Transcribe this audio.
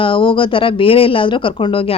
ಹೋಗೋ ಥರ ಬೇರೆ ಎಲ್ಲಾದರೂ ಕರ್ಕೊಂಡೋಗಿ.